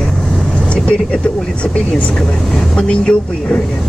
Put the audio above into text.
Теперь это улица Белинского. Мы на нее выехали.